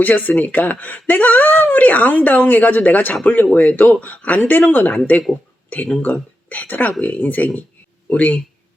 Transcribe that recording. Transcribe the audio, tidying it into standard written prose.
오셨으니까 내가 아무리 아웅다웅 해가지고 내가 잡으려고 해도 안 되는 건 안 되고 되는 건 되더라고요, 인생이. 우리.